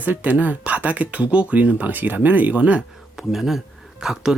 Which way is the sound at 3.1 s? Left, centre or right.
Centre.